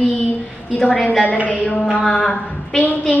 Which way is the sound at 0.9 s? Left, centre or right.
Left.